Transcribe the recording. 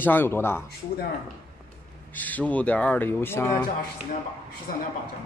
箱有多大？ 15.2。 15.2的油箱。我给他加14.8，13.8加。